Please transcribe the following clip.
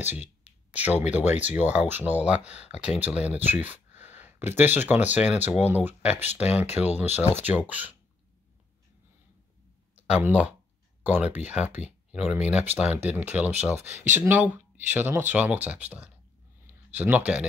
To show me the way to your house and all that. I came to learn the truth. But if this is going to turn into one of those Epstein killed himself jokes, I'm not going to be happy. You know what I mean? Epstein didn't kill himself. He said, no. He said, I'm not talking about Epstein. He said, I'm not getting